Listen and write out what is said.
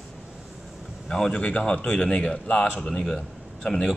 然后就可以刚好对着那个拉手的那个上面那个。